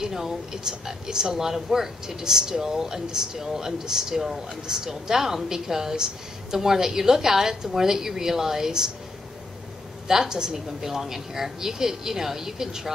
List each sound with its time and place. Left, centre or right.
0.0 s a woman's voice: centre
10.0 s a woman's voice: centre